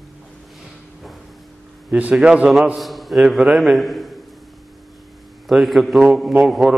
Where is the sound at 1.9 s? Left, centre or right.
Right.